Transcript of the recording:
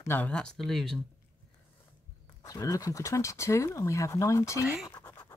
No, that's the losing. So we're looking for 22 and we have 19.